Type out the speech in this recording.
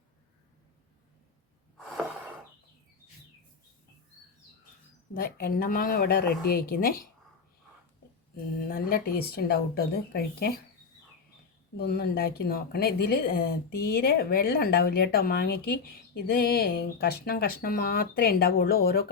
എണ്ണമാങ്ങ ഇവിടെ റെഡി ആയിക്കുന്നേ. നല്ല ടേസ്റ്റ് ഉണ്ടാവും കേട്ടോ അത് കഴിക്കാൻ. ഇതൊന്ന് ഉണ്ടാക്കി നോക്കണേ. ഇതിൽ തീരെ വെള്ളം ഉണ്ടാവില്ല കേട്ടോ മാങ്ങയ്ക്ക്. ഇത് കഷ്ണം കഷ്ണം മാത്രമേ ഉണ്ടാവുള്ളൂ. ഓരോ.